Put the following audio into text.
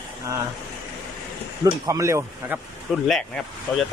รุ่นความเร็วนะครับ รุ่นแรกนะครับโตโย